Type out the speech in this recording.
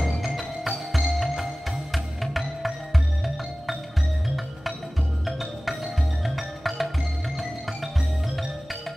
(no speech)